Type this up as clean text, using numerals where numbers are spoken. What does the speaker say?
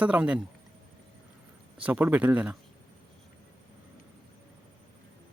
राहून द्या, सपोर्ट भेटेल त्याला.